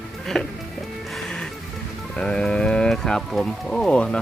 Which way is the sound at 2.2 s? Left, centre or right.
Centre.